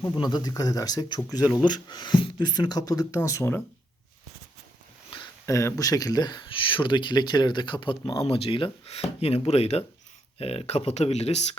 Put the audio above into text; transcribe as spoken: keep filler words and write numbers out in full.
Buna da dikkat edersek çok güzel olur. Üstünü kapladıktan sonra e, bu şekilde şuradaki lekeleri de kapatma amacıyla yine burayı da e, kapatabiliriz.